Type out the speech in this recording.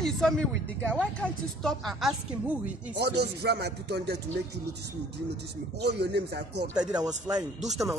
You saw me with the guy. Why can't you stop and ask him who he is? All those drama I put on there to make you notice me, you didn't notice me. All your names I called. I did, I was flying. Those time I